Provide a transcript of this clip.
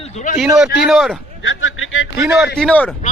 3 over, 3 over. ज्याचं cricket 3 over, 3 over.